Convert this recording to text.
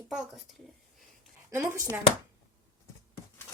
Палка стріляє. Ну, ми починаємо.